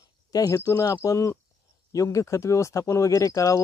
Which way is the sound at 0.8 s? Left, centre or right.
Left.